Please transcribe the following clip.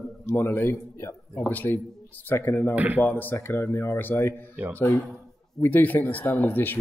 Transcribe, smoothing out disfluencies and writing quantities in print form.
Monalee. Yeah. Obviously, second in Albert Bartlett, second over in the RSA. Yeah. So we do think that stamina is the issue.